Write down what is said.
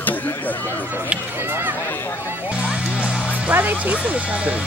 Why are they chasing each other?